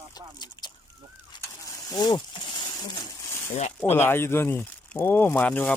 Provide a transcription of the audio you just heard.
โอ้ โอ้ หลายอยู่ตัวนี้ โอ้ หมานอยู่ครับ